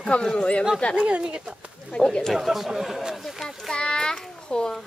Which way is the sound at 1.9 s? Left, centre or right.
Left.